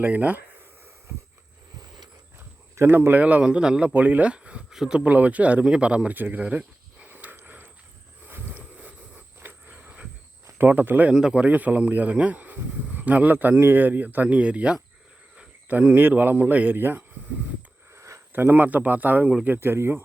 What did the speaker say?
இல்லைங்கன்னா தென்னம்பிள்ளைகளை வந்து நல்ல பொலியில் சுத்துப்புள்ள வச்சு அருமையாக பராமரிச்சிருக்கிறாரு. தோட்டத்தில் எந்த குறையும் சொல்ல முடியாதுங்க. நல்ல தண்ணி ஏரியா, தண்ணீர் வளமுள்ள ஏரியா. தென்னை மரத்தை பார்த்தாவே உங்களுக்கே தெரியும்.